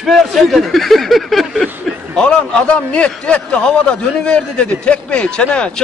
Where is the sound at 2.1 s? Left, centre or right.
Centre.